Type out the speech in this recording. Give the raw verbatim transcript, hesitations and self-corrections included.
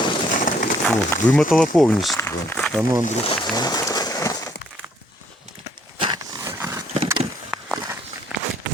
О, вимотала повністю. А ну, Андрюша, глянь.